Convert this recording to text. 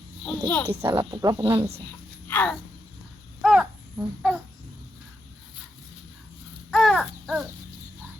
Kisa lapuk lapuk nami se.